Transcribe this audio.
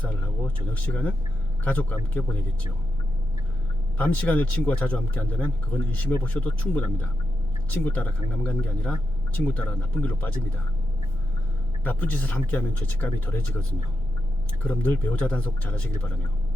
식사를 하고 저녁 시간은 가족과 함께 보내겠지요. 밤 시간을 친구와 자주 함께 한다면 그건 의심해 보셔도 충분합니다. 친구 따라 강남 가는 게 아니라 친구 따라 나쁜 길로 빠집니다. 나쁜 짓을 함께하면 죄책감이 덜해지거든요. 그럼 늘 배우자 단속 잘하시길 바라며.